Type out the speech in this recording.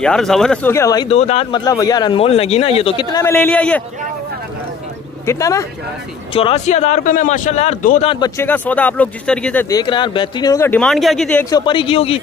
यार जबरदस्त हो गया भाई, दो दांत मतलब यार अनमोल नगीना। ये तो कितने में ले लिया ये? कितना में? 84,000 रुपये में माशाल्लाह यार दो दांत बच्चे का सौदा आप लोग जिस तरीके से देख रहे हैं यार बेहतरीन होगा। डिमांड क्या की थी? एक से ऊपर ही की होगी।